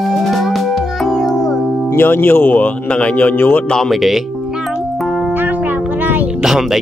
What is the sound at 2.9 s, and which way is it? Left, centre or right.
Speech, left.